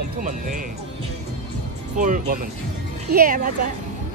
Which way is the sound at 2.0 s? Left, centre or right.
Right.